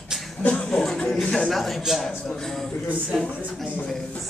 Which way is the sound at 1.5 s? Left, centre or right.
Centre.